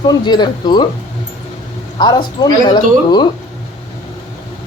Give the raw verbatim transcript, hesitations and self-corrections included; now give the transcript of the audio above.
Spoon ஜீரகத்தூள், அரை spoon மிளகுத்தூள். மிளகுத்தூள்.